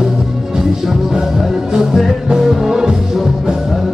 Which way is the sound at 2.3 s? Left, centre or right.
Centre.